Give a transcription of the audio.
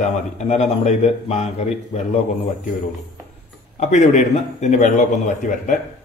മതി, എന്നാലേ നമ്മുടെ ഇത് മാങ്ങക്കറി വെള്ളമൊക്കെ ഒന്ന് വറ്റി വരുള്ളൂ. അപ്പോൾ ഇതിവിടെ ഇരുന്ന് ഇതിന്റെ വെള്ളമൊക്കെ ഒന്ന് വറ്റി വരട്ടെ.